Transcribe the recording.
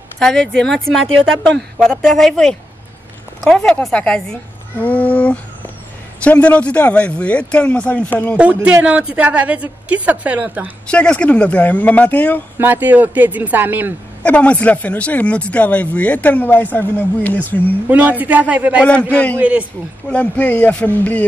Sa vle di e manti Mateo t ap ban m? Ou pa t ap travay vre? Kòman w fè konsa, Kazi? Oh. Cheri, m te nan yon ti travay vre. E tèlman sa vin fè lontan. Ou te nan yon ti travay, vle di kisa k fè lontan? Cheri, èske di m t ap travay? Mateo? Mateo te di m sa menm. E pa manti l ap fè non, cheri, m nan yon ti travay vre. E tèlman bagay sa vin anbrouye lespri m. Ou nan yon ti travay vre, bagay sa vin anbrouye lespri w. Pwoblèm peyi a fè m bliye.